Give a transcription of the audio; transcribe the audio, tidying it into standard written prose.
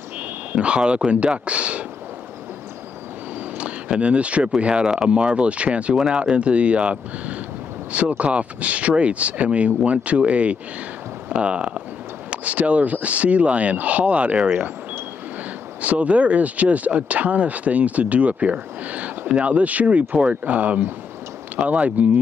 And harlequin ducks. And then this trip we had a marvelous chance. We went out into the Silakov Straits and we went to a stellar sea lion haul out area. So there is just a ton of things to do up here. Now this shooter report, unlike